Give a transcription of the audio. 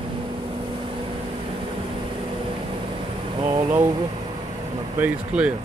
All over and a base clear.